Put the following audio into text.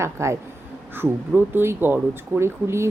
শাখায়। সুব্রতই গরজ করে খুলিয়ে।